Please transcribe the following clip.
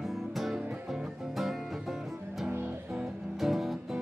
(no speech)